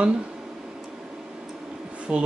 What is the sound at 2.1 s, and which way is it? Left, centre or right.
Speech, right.